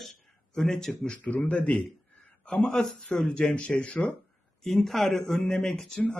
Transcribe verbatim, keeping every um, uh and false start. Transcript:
öne çıkmış durumda değil. Ama asıl söyleyeceğim şey şu, intiharı önlemek için